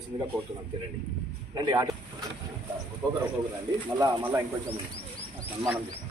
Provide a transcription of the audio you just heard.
కోరుతున్నాం. రండి రండి, ఆటో ఒక్కొక్కరు ఒక్కొక్కరు రండి. మళ్ళా మళ్ళీ ఇంకొంచెం సన్మానం చేస్తాం.